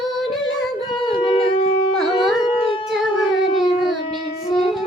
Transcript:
লাগুক না, পাওয়াতে চাওয়ার হবে।